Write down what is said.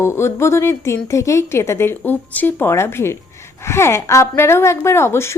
উদ্বোধনের দিন থেকেই ক্রেতাদের উপচে পড়া ভিড়। হ্যাঁ, আপনারাও একবার অবশ্যই।